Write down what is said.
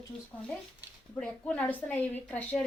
చూసుకోండి. ఇప్పుడు ఎక్కువ నడుస్తున్నాయి ఇవి క్రష్.